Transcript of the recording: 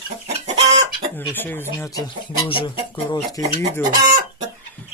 Рішив зняти дуже коротке відео.